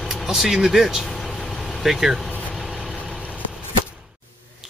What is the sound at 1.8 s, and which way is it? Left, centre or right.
Speech, centre.